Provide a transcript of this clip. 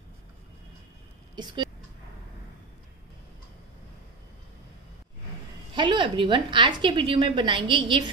इसको hello everyone, आज के वीडियो में बनाएंगे ये।